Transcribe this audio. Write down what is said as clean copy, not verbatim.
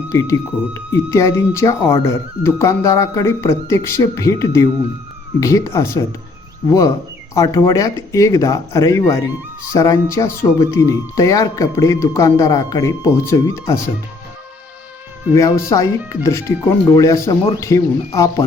Petticoat इत्यादींच्या order दुकानदाराकडे प्रत्यक्ष भेट देऊन घेत असत व आठवड्यात एकदा रविवारी सरांच्या सोबतीने तयार कपडे दुकानदाराकडे पोहोचवीत असत. व्यावसायिक दृष्टिकोन डोळ्यासमोर ठेवून आपण.